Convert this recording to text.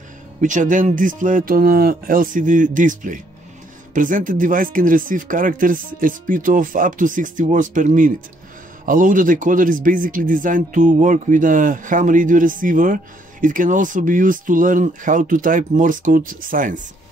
which are then displayed on a LCD display. Presented device can receive characters at speed of up to 60 words per minute. Although the decoder is basically designed to work with a ham radio receiver, it can also be used to learn how to type Morse code signs.